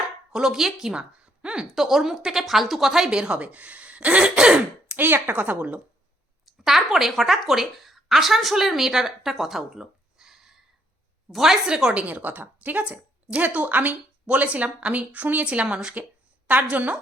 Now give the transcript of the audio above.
হলো গিয়ে কিমা। তো ওর মুখ থেকে ফালতু কথাই বের হবে, এই একটা কথা বলল। তারপরে হঠাৎ করে আসানসোলের মেয়েটার একটা কথা উঠলো, ভয়েস রেকর্ডিংয়ের কথা, ঠিক আছে? যেহেতু আমি বলেছিলাম, আমি শুনিয়েছিলাম মানুষকে, তার জন্য।